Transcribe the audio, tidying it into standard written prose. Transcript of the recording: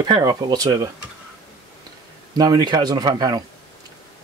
Power output whatsoever. No indicators on the front panel.